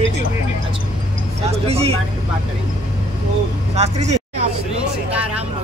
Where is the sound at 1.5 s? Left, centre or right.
Right.